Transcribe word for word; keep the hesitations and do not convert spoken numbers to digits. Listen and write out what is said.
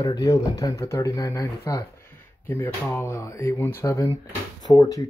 Better deal than ten for thirty-nine ninety-five. Give me a call, uh, eight one seven, four two.